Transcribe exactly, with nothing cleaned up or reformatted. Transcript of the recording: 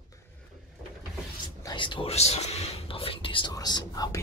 Nice doors. I think these doors have been